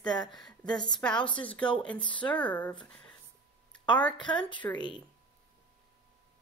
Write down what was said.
The spouses go and serve our country.